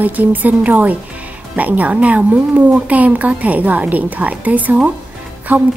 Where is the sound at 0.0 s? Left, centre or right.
Right.